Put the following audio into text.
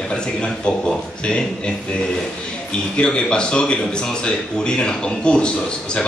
Me parece que no es poco, ¿sí? Y creo que pasó que lo empezamos a descubrir en los concursos. O sea,